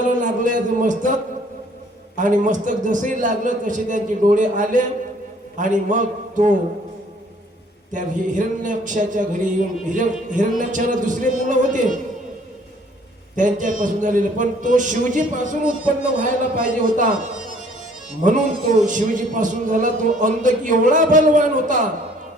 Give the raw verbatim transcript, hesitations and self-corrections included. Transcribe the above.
लागले याचं मस्तक आणि मस्तक जसे लागलं तसे त्यांचे डोळे आले आणि मग तो त्या हि- हिरण्याक्षाच्या घरी येऊन, हिरण हिरण्याक्षाला दुसरे मुलं होते त्यांच्यापासून झालेले, पण तो शिवजीपासून उत्पन्न व्हायला पाहिजे होता, म्हणून तो शिवजीपासून झाला. तो अंधक एवढा बलवान होता.